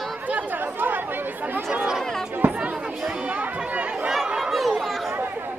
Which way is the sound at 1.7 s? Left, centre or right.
Right.